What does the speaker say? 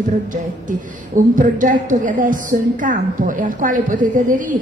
Progetti. Un progetto che adesso è in campo e al quale potete aderire.